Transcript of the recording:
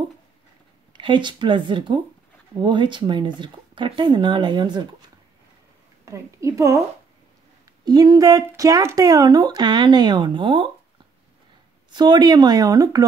H plus இருக்கும், OH minus இருக்கும். கரெக்டாக இந்த நாலு அயான்ஸ் இருக்கும். ரைட். இப்போது இந்த கேட்டையானும் ஆனையானும் சோடியம் அயானும்.